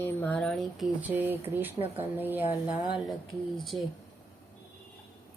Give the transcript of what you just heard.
મહારાણી કી જય, કૃષ્ણ કનૈયા લાલ કી જય.